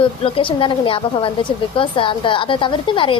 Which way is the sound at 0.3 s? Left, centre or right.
Left.